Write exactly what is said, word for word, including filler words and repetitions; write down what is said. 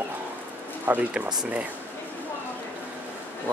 歩いてますね。